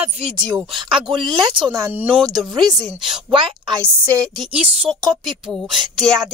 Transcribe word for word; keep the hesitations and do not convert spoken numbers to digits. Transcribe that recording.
Video, I go let una know the reason why I say the Isoko people, they are.